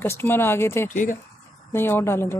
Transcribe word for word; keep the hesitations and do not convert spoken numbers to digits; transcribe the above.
Customer आ गए थे। ठीक है। नहीं, और डालें थोड़ा।